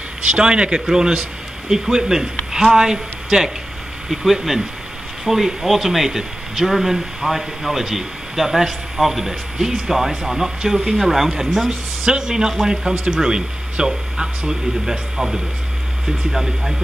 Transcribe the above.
Steinecker Kronos equipment, high-tech equipment, fully automated, German high technology, the best of the best. These guys are not joking around, and most certainly not when it comes to brewing. So absolutely the best of the best. Sind Sie damit einverstanden?